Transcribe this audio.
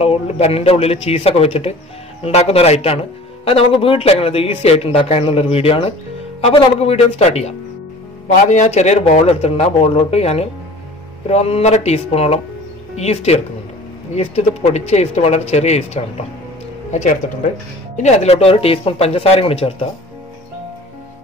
ബന്നിന്റെ ഉള്ളിൽ ചീസൊക്കെ വെച്ചിട്ട് ഉണ്ടാക്കുന്ന ഒരു ഐറ്റമാണ്. അത് നമുക്ക് വീട്ടിലെങ്ങനെ ഇത് ഈസി ആയിട്ട് ഉണ്ടാക്കാം എന്നുള്ളൊരു വീഡിയോ ആണ്. അപ്പോൾ നമുക്ക് വീഡിയോ സ്റ്റാർട്ട് ചെയ്യാം. അപ്പോൾ ആദ്യം ഞാൻ ചെറിയൊരു ബൗൾ എടുത്തിട്ടുണ്ട്. ആ ബൗളിലോട്ട് ഞാൻ ഒരു 1.5 ടീസ്പൂണോളം ഈസ്റ്റ് ചേർക്കുന്നുണ്ട്. ഈസ്റ്റ് ഇത് പൊടിച്ച ഈസ്റ്റ്, വളരെ ചെറിയ ഈസ്റ്റാണ് കേട്ടോ, അത് ചേർത്തിട്ടുണ്ട്. ഇനി അതിലോട്ട് ഒരു ടീസ്പൂൺ പഞ്ചസാരയും കൂടി ചേർത്താൽ.